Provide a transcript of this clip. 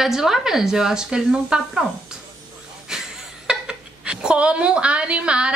De laranja, eu acho que ele não tá pronto. Como animar